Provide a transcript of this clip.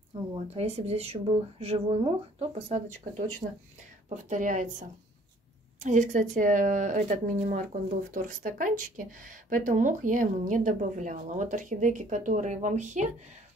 Вот. А если бы здесь еще был живой мох, то посадочка точно повторяется. Здесь, кстати, этот минимарк, он был в торф-стаканчике, поэтому мох я ему не добавляла. Вот орхидейки, которые в мхе,